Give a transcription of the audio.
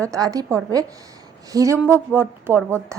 আদি পর্বের হিড়িম্ব পর্বোধ্যায়।